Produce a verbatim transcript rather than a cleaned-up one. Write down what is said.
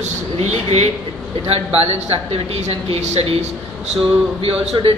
Really great. It had balanced activities and case studies. So we also did.